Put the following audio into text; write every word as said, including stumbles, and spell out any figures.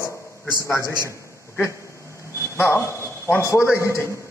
crystallization. Okay. Now, on further heating,